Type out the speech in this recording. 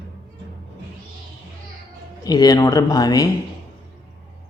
ಇದೇ ನೋಡ್ರಿ ಬಾವಿ.